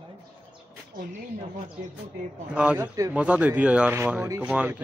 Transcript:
आज मज़ा दे दिया यार हवा ने, कमाल की।